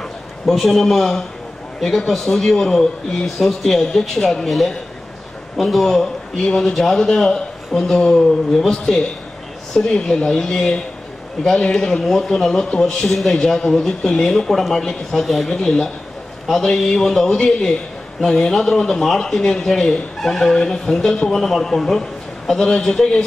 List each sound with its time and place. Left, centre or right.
0.5 s a man's voice: centre
9.9 s a man's voice: centre
15.5 s a man's voice: centre